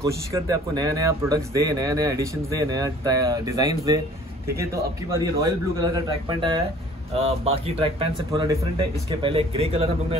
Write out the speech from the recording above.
कोशिश करते हैं आपको नया नया प्रोडक्ट्स दे, नया नया एडिशंस दे, नया डिजाइन दे, ठीक है। तो अब की बार ये royal blue colour का ट्रैक पैंट आया है, बाकी ट्रैक पैंट से थोड़ा डिफरेंट है। इसके पहले ग्रे कलर हम लोग ने।